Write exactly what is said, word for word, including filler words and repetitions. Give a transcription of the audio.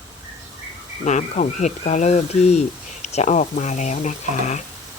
น้ำของเห็ดก็เริ่มที่จะออกมาแล้วนะคะ